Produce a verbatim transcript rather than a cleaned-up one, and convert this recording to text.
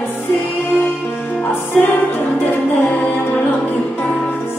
Así, hacerte entender lo que pasa.